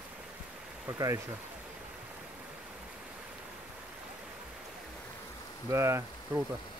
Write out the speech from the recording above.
Пока еще. Да, круто.